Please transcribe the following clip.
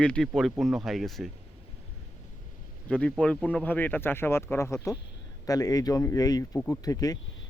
বিলটি পরিপূর্ণ হয়ে গেছে। যদি পরিপূর্ণভাবে এটা চাষাবাদ করা হতো তাহলে এই জমি, এই পুকুর থেকে।